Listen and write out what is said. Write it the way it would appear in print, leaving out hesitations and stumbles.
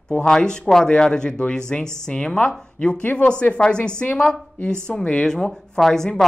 Por raiz quadrada de 2 em cima. E o que você faz em cima? Isso mesmo, faz embaixo.